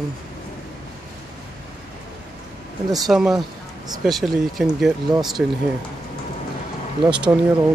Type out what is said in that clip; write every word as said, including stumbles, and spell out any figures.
In the summer, especially, you can get lost in here. Lost on your own.